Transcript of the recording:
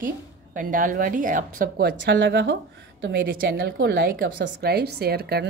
की पंडाल वाली। आप सबको अच्छा लगा हो तो मेरे चैनल को लाइक और सब्सक्राइब शेयर करना।